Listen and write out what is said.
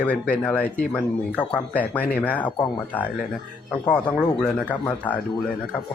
เป็นอะไรที่มันเหมือนกับความแปลกไหมเนี่ยไหมเอากล้องมาถ่ายเลยนะทั้งพ่อทั้งลูกเลยนะครับ มาถ่ายดูเลยนะครับ